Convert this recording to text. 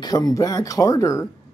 Come back harder.